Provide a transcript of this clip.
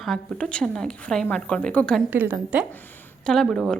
ಹಾಕಿಬಿಟ್ಟು ಚೆನ್ನಾಗಿ ಫ್ರೈ ಮಾಡ್ಕೊಳ್ಬೇಕು, ಗಂಟಿಲ್ದಂತೆ ತಳ ಬಿಡುವವರೆಗೂ.